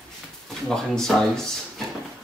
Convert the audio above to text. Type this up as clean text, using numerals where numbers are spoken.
Laking size.